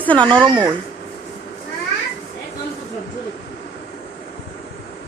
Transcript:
না নরম হই।